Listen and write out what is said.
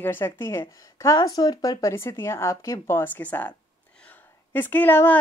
बिगड़ सकती है, खास तौर पर परिस्थितियां आपके बॉस के साथ। इसके अलावा।